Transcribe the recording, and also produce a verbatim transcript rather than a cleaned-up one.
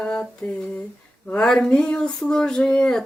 В армію служити.